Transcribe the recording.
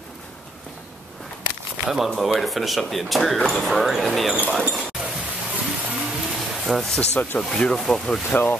I'm on my way to finish up the interior of the Ferrari and the M5. That's just such a beautiful hotel.